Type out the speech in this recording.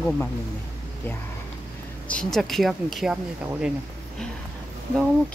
것만 있네. 야, 진짜 귀하긴 귀합니다. 올해는 너무.